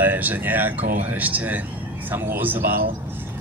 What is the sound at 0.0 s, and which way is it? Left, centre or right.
A man's voice, right.